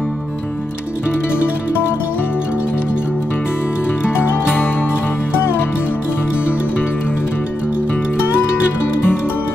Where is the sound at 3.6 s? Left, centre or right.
Left.